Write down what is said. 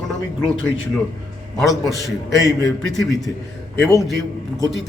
Economic growth হয়েছিল ভারতবর্ষের এই পৃথিবীতে, এবং যে গতিতে।